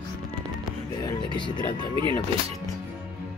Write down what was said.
A ver de qué se trata. Miren lo que es esto.